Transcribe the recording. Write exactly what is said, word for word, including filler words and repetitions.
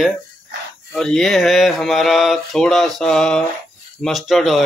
और ये है हमारा थोड़ा सा मस्टर्ड ऑयल।